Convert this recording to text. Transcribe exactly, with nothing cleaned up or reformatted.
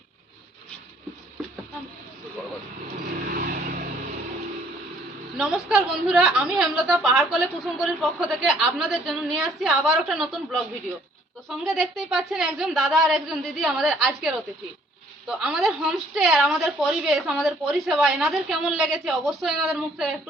নমস্কার বন্ধুরা, আমি হেমলতা পাহাড়কলে কুসুমকলির পক্ষ থেকে আপনাদের জন্য নিয়ে আসছি আবার একটা নতুন ব্লগ ভিডিও। তো সঙ্গে দেখতেই পাচ্ছেন একজন দাদা আর একজন দিদি আমাদের আজকের অতিথি। তো আমাদের হোমস্টে আর আমাদের পরিবেশ, আমাদের পরিষেবা এনাদের কেমন লেগেছে অবশ্যই এনাদের মুখ থেকে একটু।